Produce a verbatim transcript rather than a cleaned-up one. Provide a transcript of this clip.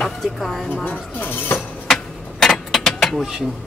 Обтекаемая. Очень.